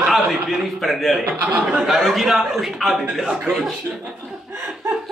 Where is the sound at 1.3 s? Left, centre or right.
Right.